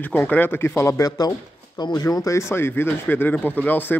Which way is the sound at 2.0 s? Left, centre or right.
Left.